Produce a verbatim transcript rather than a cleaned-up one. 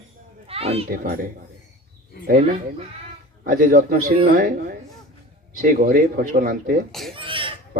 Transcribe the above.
আনতে পারে, তাই না? আর যে যত্নশীল নয় সে ঘরে ফসল আনতে।